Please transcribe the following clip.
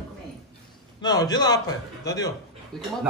Não, de lá, pai. Dali, ó.